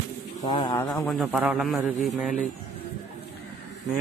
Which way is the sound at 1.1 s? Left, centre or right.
Centre.